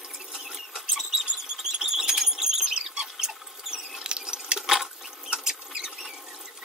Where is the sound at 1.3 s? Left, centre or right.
Centre.